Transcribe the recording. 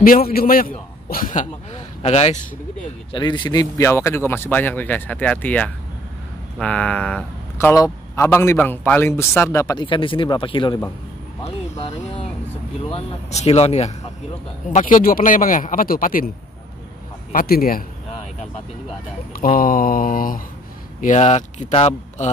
Biawak juga banyak. Iya. Nah guys, Gede-gede gitu. Jadi di sini biawaknya juga masih banyak nih guys, hati-hati ya. Nah, kalau abang nih bang, paling besar dapat ikan di sini berapa kilo nih bang? Paling ibaratnya sekiloan lah. Sekiloan ya. 4 kilo kan. 4 kilo juga pernah ya bang ya? Apa tuh? Patin? Patin ya. Nah, ikan patin juga ada. Oh, ya kita.